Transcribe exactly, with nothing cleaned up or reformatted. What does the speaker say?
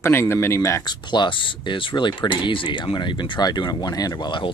Opening the MiniMax Plus is really pretty easy. I'm gonna even try doing it one-handed while I hold